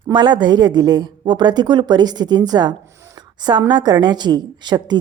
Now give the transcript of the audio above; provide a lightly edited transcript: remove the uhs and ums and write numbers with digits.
मला धैर्य दिले व प्रतिकूल परिस्थितींचा सामना करण्याची शक्ती.